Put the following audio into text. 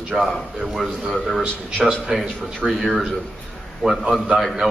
Job. There were some chest pains for 3 years that went undiagnosed.